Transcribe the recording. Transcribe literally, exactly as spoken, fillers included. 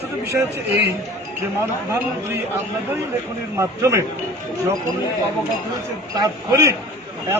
বিষয় হচ্ছে এই যে মাননীয় প্রধানমন্ত্রী আপনাদেরই লেখনির মাধ্যমে যখনই অবগত হয়েছে, তাৎক্ষণিক।